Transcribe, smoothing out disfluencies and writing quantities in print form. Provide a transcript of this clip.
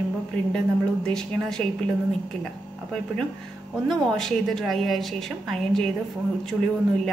Print നമ്മൾ ഉദ്ദേശിക്കുന്ന ഷേപ്പിലൊന്നും നിൽക്കില്ല. അപ്പോൾ എപ്പോഴും ഒന്ന് വാഷ് ചെയ്ത് ഡ്രൈ ആയ ശേഷം അയൺ ചെയ്ത് ചുളിവൊന്നുമില്ല.